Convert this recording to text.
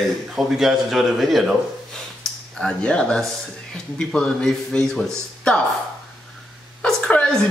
Hope you guys enjoyed the video though. Yeah, that's hitting people in their face with stuff. That's crazy.